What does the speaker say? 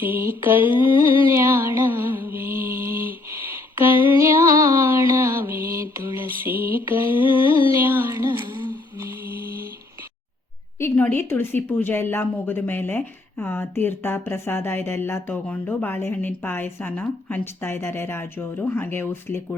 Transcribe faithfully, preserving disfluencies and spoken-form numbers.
ಕಲ್ಯಾಣವೇ ಕಲ್ಯಾಣವೇ ತುಳಸಿ ಕಲ್ಯಾಣವೇ. ಈಗ ನೋಡಿ, ತುಳಸಿ ಪೂಜೆ ಎಲ್ಲ ಮುಗಿದ ಮೇಲೆ ತೀರ್ಥ ಪ್ರಸಾದ ಇದೆಲ್ಲ ತಗೊಂಡು ಬಾಳೆಹಣ್ಣಿನ ಪಾಯಸನ ಹಂಚ್ತಾ ಇದ್ದಾರೆ ರಾಜು ಅವರು. ಹಾಗೆ ಉಸ್ಲಿ ಕೂಡ.